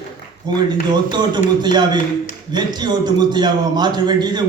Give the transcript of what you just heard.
உங்கள் இந்த ஒத்தோட்டு முத்தையாவை வெற்றி ஓட்டு முத்தையாவை மாற்ற வேண்டியது.